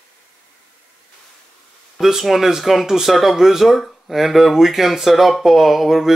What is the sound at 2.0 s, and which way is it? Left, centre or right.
Speech, centre.